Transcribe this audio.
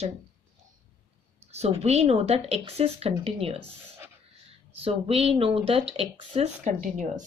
So we know that x is continuous. So we know that x is continuous.